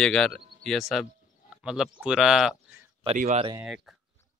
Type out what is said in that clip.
ये घर, ये सब मतलब पूरा परिवार है एक।